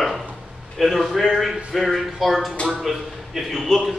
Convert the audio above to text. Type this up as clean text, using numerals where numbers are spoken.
And they're very, very hard to work with. If you look at